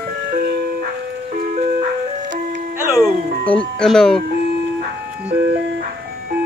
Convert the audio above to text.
Hello. Hello.